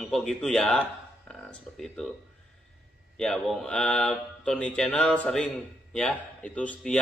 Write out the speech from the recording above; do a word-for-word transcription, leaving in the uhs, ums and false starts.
Kok gitu ya? Nah, seperti itu. Ya, Wong uh, Tony Channel sering ya, itu setia.